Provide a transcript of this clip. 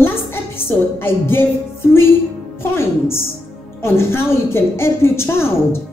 Last episode, I gave 3 points on how you can help your child.